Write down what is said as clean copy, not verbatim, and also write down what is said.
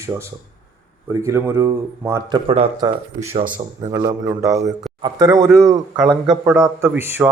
വിശ്വാസം, ഒരിക്കലും ഒരു മാറ്റപ്പെടാത്ത വിശ്വാസം നിങ്ങൾ തമ്മിലുണ്ടാകുക. അത്തരം ഒരു കളങ്കപ്പെടാത്ത.